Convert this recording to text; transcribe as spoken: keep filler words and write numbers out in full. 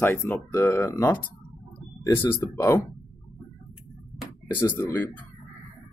Tighten up the knot. This is the bow. This is the loop.